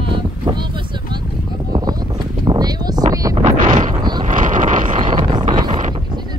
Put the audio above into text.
Almost a month or more old. They will swim up beside you. You can see.